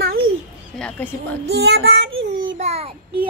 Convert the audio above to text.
Ya, kasi pa. Dia bagi ni ba. Dia.